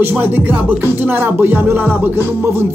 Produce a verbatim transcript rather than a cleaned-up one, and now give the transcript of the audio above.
Și mai degrabă cânt în arabă, ia-mi eu la labă că nu mă vând.